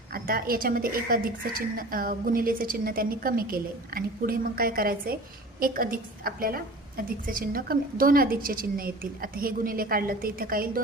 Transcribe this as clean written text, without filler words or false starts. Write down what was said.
आता याच्यामध्ये एक अधिकचं चिन्ह, गुणिलेचं चिन्ह त्यांनी कमी केलं आहे आणि पुढे मग काय करायचं आहे? एक अधिक आपल्याला अधिकचं चिन्ह कमी, दोन अधिकचे चिन्ह येतील. आता हे गुणिले काढलं तर इथं काय येईल? दोन.